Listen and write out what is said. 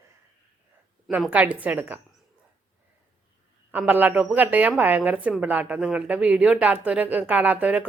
നമുക്ക് അടിച്ചെടുക്കാം. Umbrella top cut ചെയ്യാൻ ഭയങ്കര സിമ്പിളാട്ടോ. നിങ്ങളുടെ വീഡിയോ ഇട്ടാത്തവർ കാണാത്തവരൊക്കെ.